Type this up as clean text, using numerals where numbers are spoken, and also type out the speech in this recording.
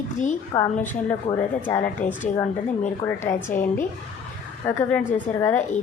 3 కాంబినేషన్లో కూర అయితే చాలా టేస్టీగా ఉంటుంది. మీరు కూడా ట్రై చేయండి. ఓకే ఫ్రెండ్స్, చూసారు కదా, ఈ